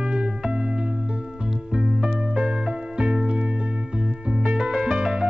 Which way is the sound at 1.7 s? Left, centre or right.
Right.